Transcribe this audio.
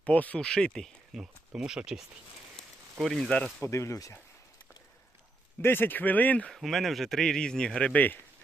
Посушити. Ну, тому що чистий. Корінь зараз подивлюся. 10 хвилин, у мене вже три різні гриби.